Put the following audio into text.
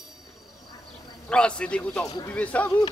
Ah, c'est dégoûtant. Vous buvez ça, vous?